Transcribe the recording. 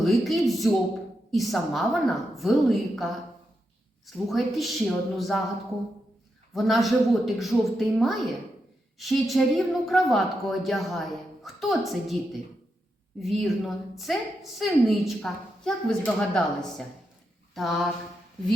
Великий дзьоб, і сама вона велика. Слухайте ще одну загадку. Вона животик жовтий має, ще й чарівну краватку одягає. Хто це, діти? Вірно, це синичка. Як ви здогадалися? Так.